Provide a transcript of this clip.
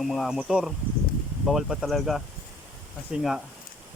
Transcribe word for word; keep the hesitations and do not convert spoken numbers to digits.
Mga motor. Bawal pa talaga kasi nga.